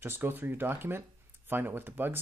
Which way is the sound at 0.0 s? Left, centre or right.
Right.